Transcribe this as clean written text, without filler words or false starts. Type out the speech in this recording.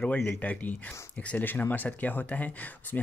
Delta t। Acceleration हमारे साथ क्या होता है, उसमें।